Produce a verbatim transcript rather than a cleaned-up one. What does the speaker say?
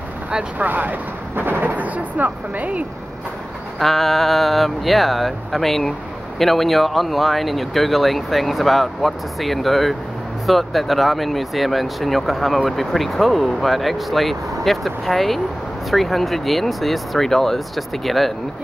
I tried. It's just not for me. Um, yeah, I mean, you know, when you're online and you're Googling things about what to see and do, thought that the Ramen Museum in Shinyokohama would be pretty cool, but actually you have to pay three hundred yen, so there's three dollars just to get in.